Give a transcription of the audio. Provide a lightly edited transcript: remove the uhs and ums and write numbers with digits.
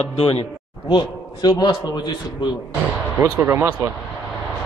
Поддоне. Вот, все масло вот здесь вот было. Вот сколько масла.